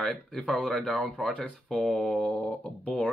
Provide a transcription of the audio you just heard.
If I will write down projects for a board.